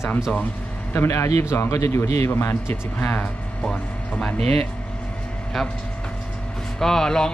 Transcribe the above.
32 ถ้าเป็น R 22ก็จะอยู่ที่ประมาณ 75 ปอนด์ประมาณนี้ ครับ ก็ลอง